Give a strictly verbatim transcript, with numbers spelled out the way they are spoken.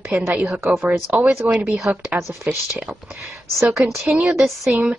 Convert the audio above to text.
Pin that you hook over is always going to be hooked as a fishtail. So continue this same